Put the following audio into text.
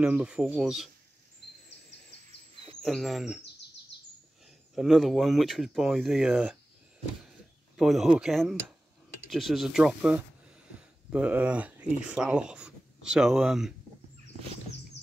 Number fours, and then another one which was by the hook end, just as a dropper, but he fell off. So.